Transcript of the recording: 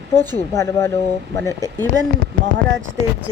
প্রচুর ভালো ভালো, মানে ইভেন মহারাজদের যে।